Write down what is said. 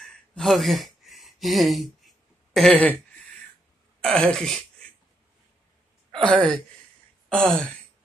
Okay.